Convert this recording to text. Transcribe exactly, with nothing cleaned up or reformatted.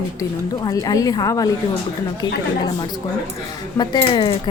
ಇತ್ತು ಇನ್ನೊಂದು. ಅಲ್ಲಿ ಅಲ್ಲಿ ಹಾವಾಲಿಗೆ ಹೋಗ್ಬಿಟ್ಟು ನಾವು ಕೇಕ್ ಕಟಿಂಗ್ ಎಲ್ಲ ಮಾಡಿಸ್ಕೊಂಡು ಮತ್ತೆ.